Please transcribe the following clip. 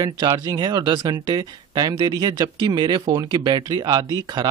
Charging है और 10 घंटे टाइम दे रही है, जबकि मेरे फ़ोन की बैटरी आधी ख़राब।